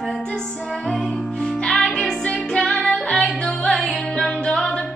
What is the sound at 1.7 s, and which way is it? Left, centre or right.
Music, centre.